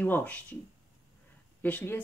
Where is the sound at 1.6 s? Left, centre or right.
Left.